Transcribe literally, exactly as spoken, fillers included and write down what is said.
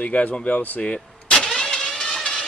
You guys won't be able to see it.